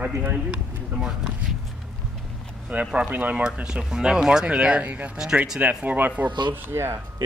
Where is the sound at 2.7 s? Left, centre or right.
Right.